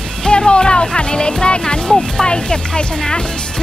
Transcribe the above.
เทโรเราค่ะในเลกแรกนั้นบุกไปเก็บชัยชนะ